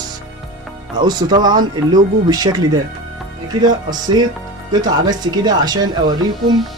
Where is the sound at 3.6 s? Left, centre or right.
Centre.